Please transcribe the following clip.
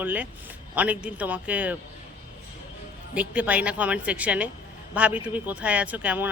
করলে অনেক দিন তোমাকে দেখতে পাই না কমেন্ট সেকশানে, ভাবি তুমি কোথায় আছো, কেমন।